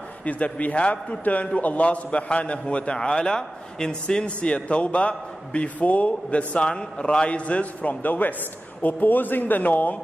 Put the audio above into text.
is that we have to turn to Allah subhanahu wa ta'ala in sincere tawbah before the sun rises from the west. Opposing the norm.